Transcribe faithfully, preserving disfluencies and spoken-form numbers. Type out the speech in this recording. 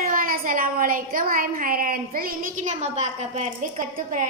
அஸ்ஸலாமு அலைக்கும். I'm Haira Anfal. இன்னைக்கு நம்ம பார்க்க போகிறது கொத்து.